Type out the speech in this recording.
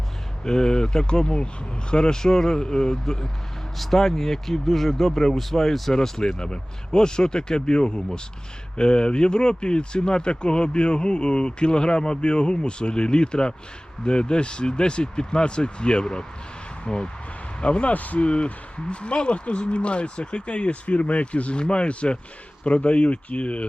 Такому хорошо стані, який дуже добре усваюється рослинами. От що таке біогумус. В Європі ціна такого кілограма біогумусу або літра десь 10-15 євро. От. А в нас мало хто займається, хоча є фірми, які займаються, продають.